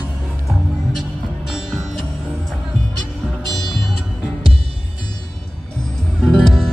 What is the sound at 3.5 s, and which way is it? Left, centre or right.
Music, centre.